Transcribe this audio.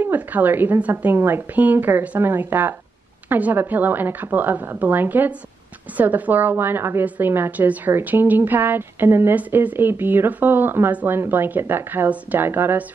With color, even something like pink or something like that. I just have a pillow and a couple of blankets. So the floral one obviously matches her changing pad. And then this is a beautiful muslin blanket that Kyle's dad got us.